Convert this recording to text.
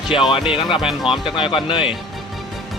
เคี่ยวอันนี้กันครับให้หอมจักหน่อยก่อนเนย